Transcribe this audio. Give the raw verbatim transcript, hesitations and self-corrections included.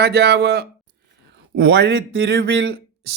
രാജാവ് വഴിത്തിരിവിൽ.